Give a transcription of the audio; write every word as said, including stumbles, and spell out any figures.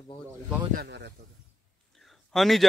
बहुत बहुत जानवर रहता। हनी।